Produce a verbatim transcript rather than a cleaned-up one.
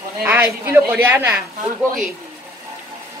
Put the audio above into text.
Ah, estilo coreana, bulgogi.